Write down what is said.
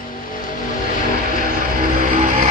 (no speech)